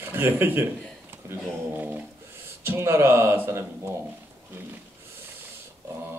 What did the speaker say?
예, 예. 그리고 청나라 사람이고.